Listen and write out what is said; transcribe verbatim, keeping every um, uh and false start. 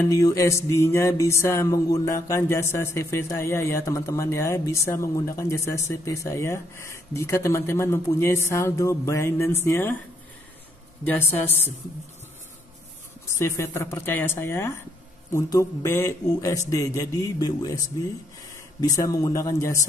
U S D-nya bisa menggunakan jasa C V saya ya teman-teman ya, bisa menggunakan jasa C V saya jika teman-teman mempunyai saldo Binance-nya, jasa C V terpercaya saya untuk B U S D. Jadi B U S D bisa menggunakan jasa.